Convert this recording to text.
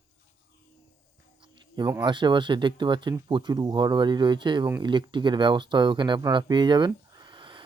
এবং আশেপাশে দেখতে পাচ্ছেন প্রচুর ঘর বাড়ি রয়েছে এবং ইলেকট্রিকের ব্যবস্থা ওখানে আপনারা পেয়ে যাবেন।